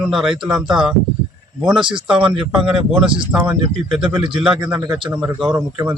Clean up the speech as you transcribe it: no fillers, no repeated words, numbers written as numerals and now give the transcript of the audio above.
ఉన్న రైతులంతా బోనస్ ఇస్తామని చెప్పంగానే బోనస్ ఇస్తామని చెప్పి పెద్దపల్లి జిల్లా కేంద్రానికి వచ్చిన మరి గౌరవ ముఖ్యమంత్రి.